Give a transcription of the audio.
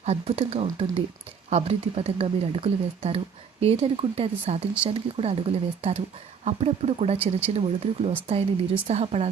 అద్భుతంగా ఉంటుంది. అభివృద్ధి పథంగా మీరు అడుగులు వేస్తారు. ఏదనుకుంటే అది సాధించడానికి కూడా అడుగులు వేస్తారు. అప్పుడప్పుడు కూడా చిన్న చిన్న ఒడిదుడుకులు వస్తాయని నిరుత్సాహపడాల్సిన.